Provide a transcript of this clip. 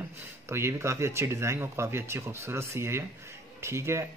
तो ये भी काफ़ी अच्छी डिज़ाइन और काफ़ी अच्छी खूबसूरत सी है ये, ठीक है।